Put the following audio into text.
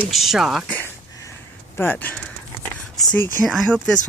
Big shock. But see, I hope this